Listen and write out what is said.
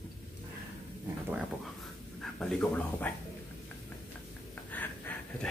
Ayan, ito ay po ko. Maligo muna ako, bye.